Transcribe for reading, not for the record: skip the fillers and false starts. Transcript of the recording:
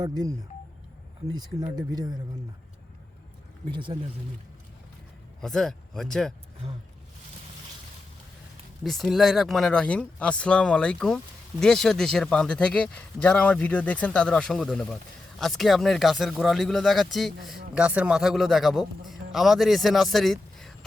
দিন না, আপনি স্কুল না ভিডিও বেরোবেন না, ভিডিও চালিয়ে যাবেন। হচ্ছে হচ্ছে। হ্যাঁ। বিসমিল্লাহ রহমান রহিম। আসসালামু আলাইকুম। দেশ ও দেশের প্রান্তে থেকে যারা আমার ভিডিও দেখছেন তাদের অসংখ্য ধন্যবাদ। আজকে আপনার গাছের গোড়ালিগুলো দেখাচ্ছি, গাছের মাথাগুলো দেখাবো। আমাদের এসে নার্সারিত।